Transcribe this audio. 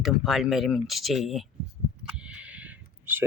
Palmerimin çiçeği.